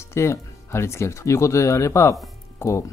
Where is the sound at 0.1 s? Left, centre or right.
Left.